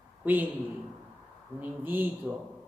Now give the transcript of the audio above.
Quindi un invito.